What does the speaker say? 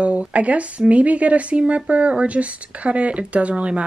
I guess maybe get a seam ripper or just cut it. It doesn't really matter.